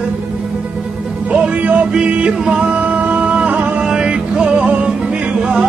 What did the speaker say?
Volio bi, majko mila.